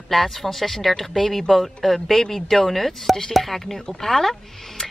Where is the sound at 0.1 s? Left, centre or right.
Centre.